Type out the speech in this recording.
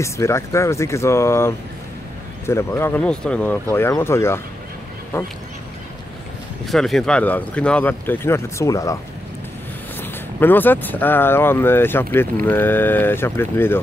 Hvis vi rekker det. Hvis ikke så tviler jeg på det. Akkurat nå står vi nå på Jernbanetorget. Sånn. Ikke så veldig fint vær i dag. Det kunne vært litt sol her, da. Men uansett, det var en kjapp liten video.